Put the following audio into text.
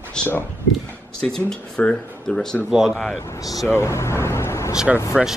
So stay tuned for the rest of the vlog. Alright, so just got a fresh